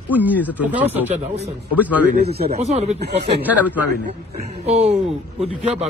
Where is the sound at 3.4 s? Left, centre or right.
Centre.